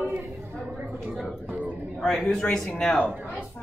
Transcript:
All right, who's racing now?